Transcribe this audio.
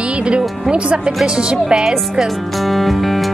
Vidro, muitos apetrechos de pescas.